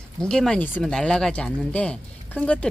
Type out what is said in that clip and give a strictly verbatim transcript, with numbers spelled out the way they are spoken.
무게만 있으면 날아가지 않는데 큰 것들.